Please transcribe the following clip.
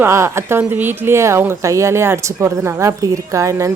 அத்தை வந்து வீட்லேயே அவங்க கையாலேயே அடிச்சு போகிறதுனால அப்படி இருக்கா என்னன்னு.